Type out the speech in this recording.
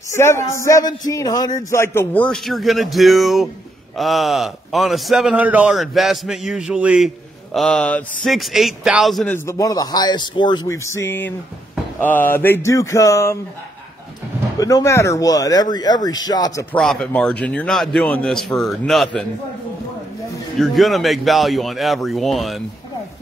1700's like the worst you're gonna do on a $700 investment usually. 6,000-8,000 is one of the highest scores we've seen. They do come, but no matter what, every shot's a profit margin. You're not doing this for nothing. You're gonna make value on every one.